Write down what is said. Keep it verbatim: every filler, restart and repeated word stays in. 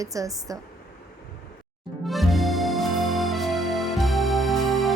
असतं.